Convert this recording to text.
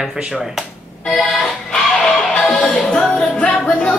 For sure.